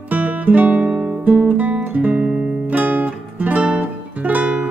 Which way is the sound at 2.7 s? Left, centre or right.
Right.